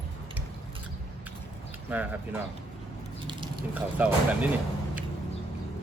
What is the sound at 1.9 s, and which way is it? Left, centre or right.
Speech, centre.